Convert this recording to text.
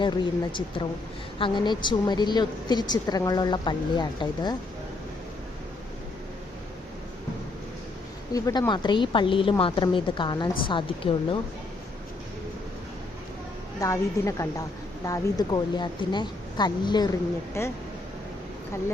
എറിയുന്ന ചിത്രവും അങ്ങനെ ചുമരിൽ ഒത്തിരി ചിത്രങ്ങളുള്ള പള്ളിയാട്ടോ ഇത്. ഇവിടെ മാത്രമേ, ഈ പള്ളിയിൽ മാത്രമേ ഇത് കാണാൻ സാധിക്കുകയുള്ളൂ. ദാവീദിനെ കണ്ട, ദാവീദ് ഗോലിയാത്തിനെ കല്ലെറിഞ്ഞിട്ട്.